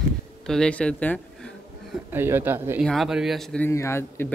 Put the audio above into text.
तो देख सकते हैं, ये बता दें यहाँ पर भी सेटरिंग।